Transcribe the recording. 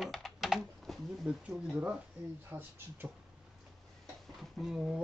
이게 몇 쪽이더라? 47쪽. 학부모와.